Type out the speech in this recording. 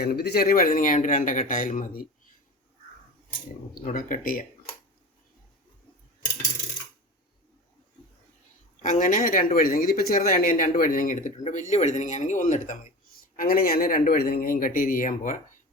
ഇത് ചെറിയ വഴുതനങ്ങ ആയതുകൊണ്ട് രണ്ടേ കട്ടായാലും മതി. ഇവിടെ കട്ട് ചെയ്യാം. അങ്ങനെ രണ്ട് വഴുതനങ്ങ, ഇതിപ്പോൾ ചെറുതായത് ഞാൻ രണ്ട് വഴുതനങ്ങ എടുത്തിട്ടുണ്ട്. വലിയ വഴുതനങ്ങ ആണെങ്കിൽ ഒന്നെടുത്താൽ മതി. അങ്ങനെ ഞാൻ രണ്ട് വഴുതനങ്ങയും കട്ട് ചെയ്ത് ചെയ്യാൻ പോവാം.